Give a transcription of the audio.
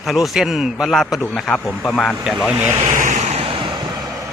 ทะลุเส้นวัดลาดประดุกนะครับผมประมาณ 800 เมตร